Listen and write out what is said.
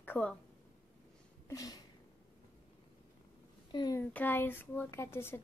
Cool. Guys, look at this.